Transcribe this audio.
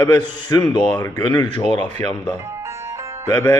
Tebessüm doğar gönül coğrafyamda ve.